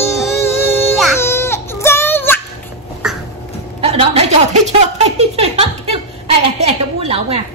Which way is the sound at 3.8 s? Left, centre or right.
Centre.